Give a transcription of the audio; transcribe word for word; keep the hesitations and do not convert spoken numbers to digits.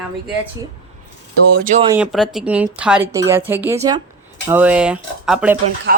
આવી ગયા છીએ. તો જો, અહીંયા પ્રતિકની થાળી તૈયાર થઈ ગઈ છે. હવે આપણે પણ ખાવા.